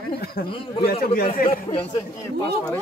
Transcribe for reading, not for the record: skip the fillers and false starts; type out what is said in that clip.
Buya se, buya se. Buya se.